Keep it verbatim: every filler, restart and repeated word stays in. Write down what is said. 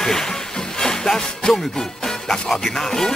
Das Dschungelbuch, das Original.